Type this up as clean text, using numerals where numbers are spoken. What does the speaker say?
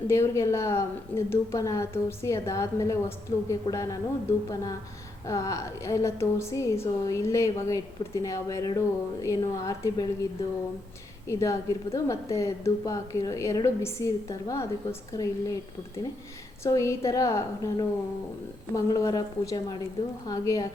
ದೇವ್ರಿಗೆಲ್ಲ ಧೂಪನ ತೋರಿಸಿ, ಅದಾದಮೇಲೆ ಹೊಸ್ಲುಗೆ ಕೂಡ ನಾನು ಧೂಪನ ಎಲ್ಲ ತೋರಿಸಿ, ಸೊ ಇಲ್ಲೇ ಇವಾಗ ಇಟ್ಬಿಡ್ತೀನಿ. ಅವೆರಡು ಏನು ಆರತಿ ಬೆಳಗಿದ್ದು ಇದಾಗಿರ್ಬೋದು ಮತ್ತು ಧೂಪ ಹಾಕಿರೋ ಎರಡು ಬಿಸಿ ಇರುತ್ತಲ್ವ, ಅದಕ್ಕೋಸ್ಕರ ಇಲ್ಲೇ ಇಟ್ಬಿಡ್ತೀನಿ. ಸೊ ಈ ಥರ ನಾನು ಮಂಗಳವಾರ ಪೂಜೆ ಮಾಡಿದ್ದು. ಹಾಗೆ.